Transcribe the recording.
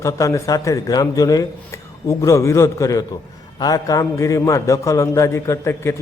થતાની સાથે જ ગ્રામજનોએ ઉગ્ર વિરોધ કર્યો હતો. આ કામગીરીમાં દખલ અંદાજી કરતા કેટલી.